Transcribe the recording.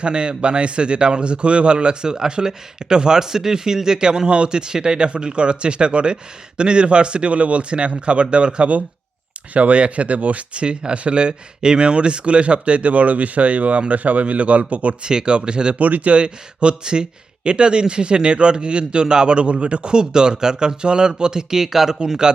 এখানে বানাইছে, যেটা আমার কাছে খুবই ভালো লাগছে। আসলে একটা ভার্সিটির ফিল যে কেমন হওয়া উচিত সেটাই ড্যাফোডিল করার চেষ্টা করে। তো নিজের ভার্সিটি বলে বলছি না, এখন খাবার দাবার খাবো, সবাই একসাথে বসছি। আসলে এই মেমোরিজগুলো সবচাইতে বড় বিষয় এবং আমরা সবাই মিলে গল্প করছি, একে অপরের সাথে পরিচয় হচ্ছি। এটা দিন শেষে নেটওয়ার্কিংয়ের জন্য আবারও বলবো এটা খুব দরকার, কারণ চলার পথে কে কার কোন কাজ।